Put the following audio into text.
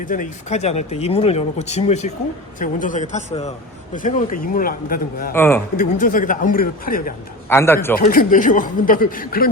예전에 익숙하지 않을 때 이 문을 열어놓고 짐을 싣고 제가 운전석에 탔어요. 근데 생각해보니까 이 문을 안 닫은 거야. 근데 운전석에서 아무래도 팔이 여기 안 닿아. 안 닿죠. 결국 내려와 문 닫은 그런.